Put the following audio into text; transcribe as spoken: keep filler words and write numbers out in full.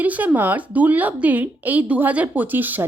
তিরিশে মার্চ দুর্লভ দিন এই দু হাজার পঁচিশ সালে।